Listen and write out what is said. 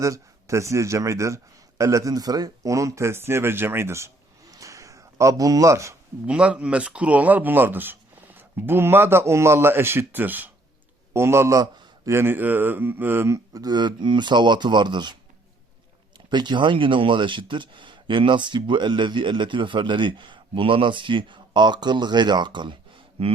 Tesniye cem'idir. Elletin fer'i onun tesniye ve cem'idir. Bunlar mezkur olanlar bunlardır. Bu ma da onlarla eşittir. Onlarla yani müsavatı vardır. Peki hangi yönden onlarla eşittir? Yani nasıl ki bu ellezi, elleti ve ferleri bunlar nasıl ki akıl, gayri akıl.